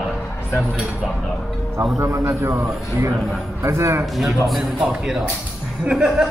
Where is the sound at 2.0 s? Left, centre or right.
Right.